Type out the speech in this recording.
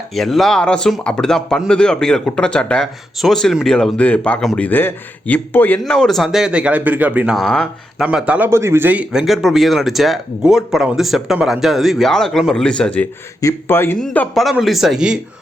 எல்லா அரசும் அப்படி தான் பண்ணுது அப்படிங்கிற குற்றச்சாட்டை சோசியல் மீடியாவில் வந்து பார்க்க முடியுது. இப்போ என்ன ஒரு சந்தேகத்தை கிளப்பியிருக்கு அப்படின்னா, நம்ம தளபதி விஜய் வெங்கட் பிரபு நடித்த கோட் படம் வந்து செப்டம்பர் 5ஆம் தேதி வியாழக்கிழமை ரிலீஸ் ஆச்சு. இப்போ இந்த படம் ரிலீஸ் ஆகி